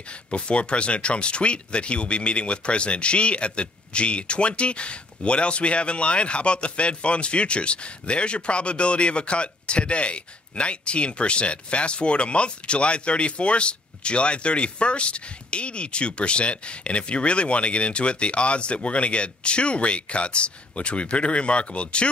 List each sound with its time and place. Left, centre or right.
0.3 s speech: left